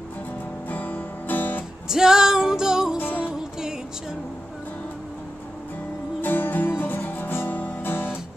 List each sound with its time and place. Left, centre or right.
0.7 s music: left
1.9 s music: centre
6.2 s music: left